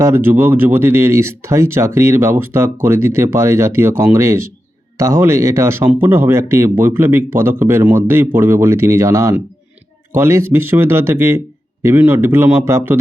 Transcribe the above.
যুবক যুবতীদের স্থায়ী চাকরির ব্যবস্থা করে দিতে পারে জাতীয় কংগ্রেস, তাহলে এটা সম্পূর্ণভাবে একটি বৈপ্লবিক পদক্ষেপের মধ্যেই পড়বে বলে তিনি জানান। কলেজ বিশ্ববিদ্যালয় থেকে বিভিন্ন ডিপ্লোমা প্রাপ্ত।